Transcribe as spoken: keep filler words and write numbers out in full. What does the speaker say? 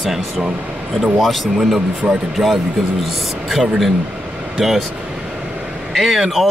Sandstorm. I had to wash the window before I could drive because it was just covered in dust. And all.